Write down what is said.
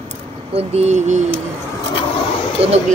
Kundi tunog.